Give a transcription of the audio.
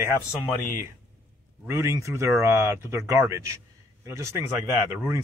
They have somebody rooting through their garbage, just things like that. They're rooting.